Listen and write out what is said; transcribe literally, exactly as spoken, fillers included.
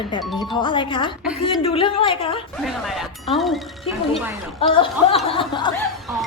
แบบนี้เพราะอะไรคะเมื่อคืนดูเรื่องอะไรคะ เรื่องอะไรอ่ะ เอ้าที่ อัง เขา คูใบเหรอ เออ อ๋อ